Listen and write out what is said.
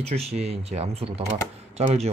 출시 이제 암수로다가 짝을 지어.